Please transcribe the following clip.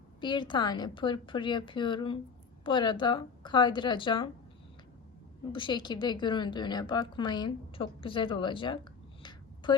Bir tane pırpır yapıyorum. Bu arada kaydıracağım. Bu şekilde göründüğüne bakmayın. Çok güzel olacak.